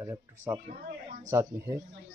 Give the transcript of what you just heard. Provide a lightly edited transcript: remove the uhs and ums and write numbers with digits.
Director साथ में है।